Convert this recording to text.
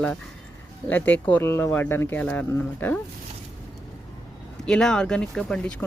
అలా లేకపోతే కూరల్లో వాడడానికి అలా అన్నమాట. ఇలా ఆర్గానిక్గా పండించుకుంటే.